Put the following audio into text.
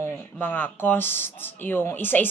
mga costs, yung isa-isa.